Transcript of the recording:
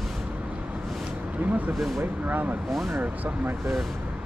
He must have been waiting around the corner or something right there.